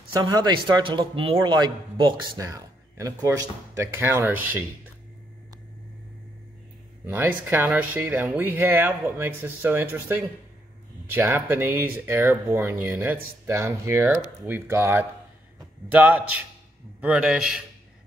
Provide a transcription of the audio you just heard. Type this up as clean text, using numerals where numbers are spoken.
Somehow they start to look more like books now. And of course, the counter sheet. Nice counter sheet. And we have, what makes this so interesting, Japanese airborne units. Down here, we've got Dutch, British,